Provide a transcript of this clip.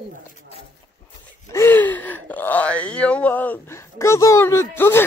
Ai jumala, kato nyt tuota.